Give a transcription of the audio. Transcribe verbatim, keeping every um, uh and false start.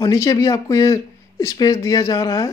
और नीचे भी आपको ये स्पेस दिया जा रहा है।